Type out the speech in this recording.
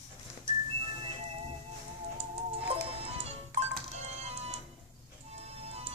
(no speech)